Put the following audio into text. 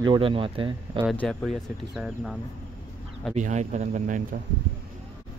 Load बनवाते हैं, Jaipuria city शायद नाम है। अभी यहाँ एक मकान बनना है इनका।